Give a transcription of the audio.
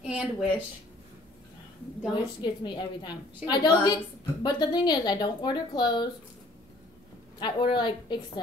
And Wish. Wish gets me every time. She I don't get, but the thing is, I don't order clothes. I order like accessories.